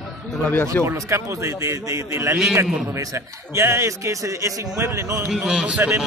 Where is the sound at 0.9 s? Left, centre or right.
Right.